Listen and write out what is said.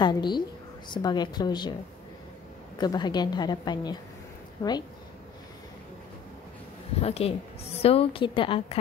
Tali sebagai closure ke bahagian hadapannya. Right. Okay, so kita akan